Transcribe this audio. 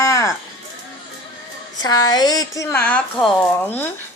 ใช้ที่มาร์คของ